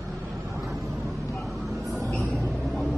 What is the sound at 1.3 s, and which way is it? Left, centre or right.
Vehicle, centre.